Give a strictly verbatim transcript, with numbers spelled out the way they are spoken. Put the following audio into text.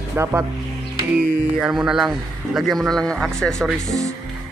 Dapat i ano mo na lang, lagyan mo na lang ng accessories.